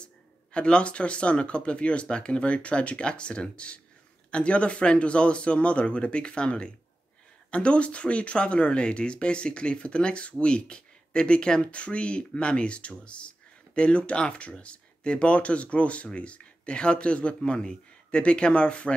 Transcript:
Had lost her son a couple of years back in a very tragic accident. And the other friend was also a mother who had a big family. And those three traveller ladies, basically for the next week, they became three mammies to us. They looked after us. They bought us groceries. They helped us with money. They became our friends.